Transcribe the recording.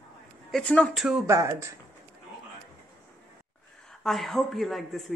It's not too bad. I hope you like this video.